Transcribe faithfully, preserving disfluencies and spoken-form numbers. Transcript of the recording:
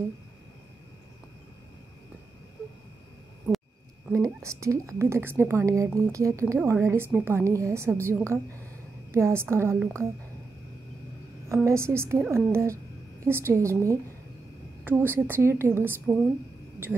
मैंने स्टिल अभी तक इसमें पानी ऐड नहीं किया क्योंकि ऑलरेडी इसमें पानी है सब्जियों का, प्याज का और आलू का। अब मैं इसके अंदर इस स्टेज में टू से three table spoon जो।